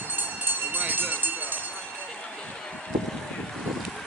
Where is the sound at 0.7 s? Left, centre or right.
Right.